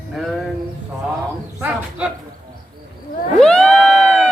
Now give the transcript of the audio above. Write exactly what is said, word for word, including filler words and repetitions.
หนึ่งสองสาม